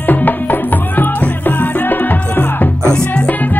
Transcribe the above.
Télé Askan.